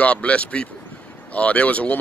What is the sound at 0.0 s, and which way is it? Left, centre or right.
Speech, left.